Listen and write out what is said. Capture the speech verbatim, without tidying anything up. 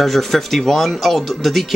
Treasure fifty-one. Oh, the D K.